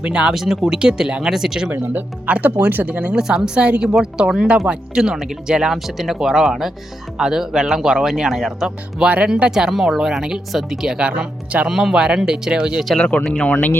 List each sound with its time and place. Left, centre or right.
0.0 s speech: centre
1.7 s speech: right; by 9.0 s centre
9.0 s speech: centre
13.0 s speech: centre
13.5 s speech: left